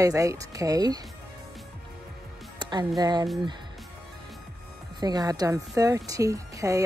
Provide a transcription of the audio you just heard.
Is 8K, and then I think I had done 30K.